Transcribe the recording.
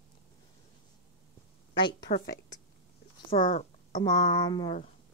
Like, perfect for a mom or